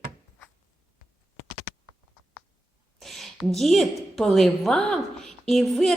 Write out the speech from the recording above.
Дід поливав і.